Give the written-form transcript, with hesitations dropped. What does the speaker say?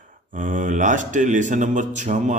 Last lesson number 6માં.